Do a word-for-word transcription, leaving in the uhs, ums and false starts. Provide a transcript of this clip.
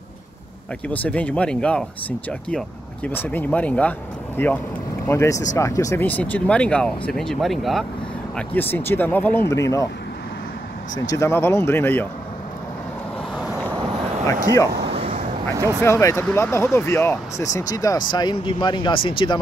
Aqui você vem de Maringá, ó. Aqui, ó. Aqui você vem de Maringá. Aqui, ó. Onde é esses carros aqui, você vem em sentido Maringá, ó. Você vem de Maringá. Aqui é sentido a Nova Londrina, ó. Sentido a Nova Londrina aí, ó. Aqui, ó. Aqui é o ferro velho, tá do lado da rodovia, ó. Você sentido saindo de Maringá, sentido a